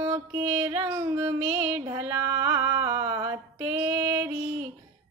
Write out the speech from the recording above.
के रंग में ढला, तेरी।